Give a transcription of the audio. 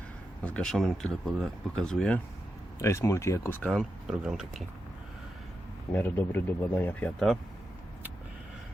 Zgaszonym tyle pokazuje. To jest Multi-EcuScan, program taki w miarę dobry do badania Fiata.